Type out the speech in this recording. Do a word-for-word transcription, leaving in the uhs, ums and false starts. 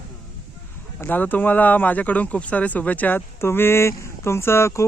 दादा, तुम्हाला माझ्याकडून खूप सारे शुभेच्छा आहेत. तुम्ही तुमचं खूप.